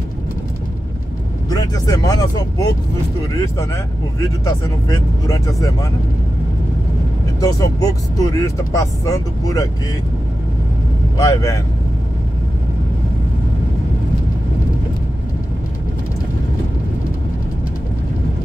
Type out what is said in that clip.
Durante a semana são poucos os turistas, né? O vídeo está sendo feito durante a semana. Então são poucos turistas passando por aqui. Vai vendo.